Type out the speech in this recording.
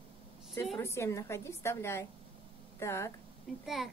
Цифру 7 находи, вставляй. Так. Так.